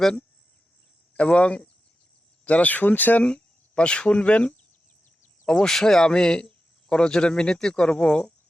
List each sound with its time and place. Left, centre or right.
1.1 s speech: left
3.2 s speech: left
5.5 s speech: centre